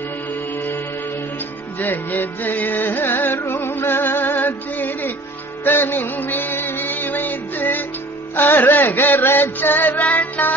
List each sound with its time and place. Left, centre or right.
1.8 s music: left